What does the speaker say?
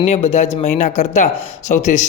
અન્ય બધા જ મહિના કરતાં સૌથી.